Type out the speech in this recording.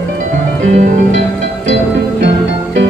(no speech)